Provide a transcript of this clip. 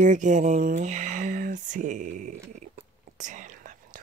You're getting, let's see, 10, 11, 12.